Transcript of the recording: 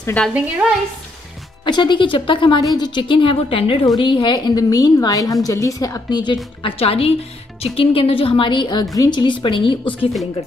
इसमें डाल देंगे राइस। अच्छा देखिए, जब तक हमारी जो चिकन है वो टेंडर हो रही है, इन the mean while हम जल्दी से अपनी जो अचारी चिकन के अंदर जो हमारी ग्रीन चिलीज पड़ेंगी उसकी फिलिंग करते हैं।